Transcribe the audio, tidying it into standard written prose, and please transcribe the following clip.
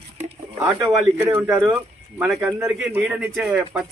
Auto వాళ్ళు ఇక్కడే ఉంటారు. మనకందరికీ నీడనిచ్చే.